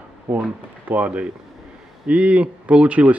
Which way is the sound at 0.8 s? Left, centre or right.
Right.